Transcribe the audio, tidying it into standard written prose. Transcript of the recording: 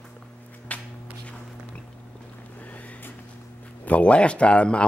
The last item I